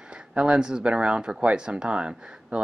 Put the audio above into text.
That lens has been around for quite some time.